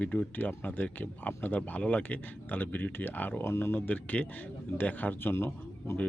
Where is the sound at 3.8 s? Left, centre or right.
Left.